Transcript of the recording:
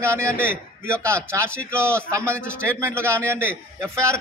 కానివ్వండి, మీ యొక్క ఛార్జ్షీట్లో సంబంధించిన స్టేట్మెంట్లు కానివ్వండి, ఎఫ్ఐఆర్.